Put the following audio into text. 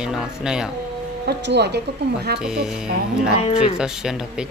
No xwb na yom. Ces lam tswj txoj sia nrog peb.